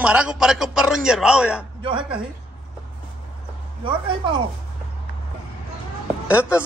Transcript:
Maraco parezca un perro enyerbado ya. Yo sé que sí. Yo sé que sí, majo. Este es